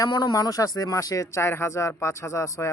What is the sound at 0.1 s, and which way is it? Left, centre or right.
Speech, left.